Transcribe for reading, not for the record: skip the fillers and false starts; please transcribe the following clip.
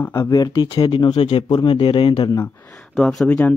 अभ्यर्थी 6 दिनों से जयपुर में दे रहे हैं धरना। तो आप सभी जानते।